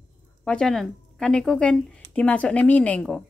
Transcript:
Wacanen. Kan iku kan dimasukne mine engko.